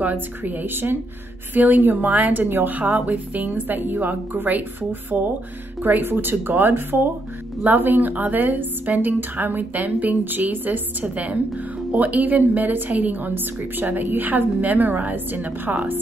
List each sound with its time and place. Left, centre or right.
0.0 s a woman's voice: right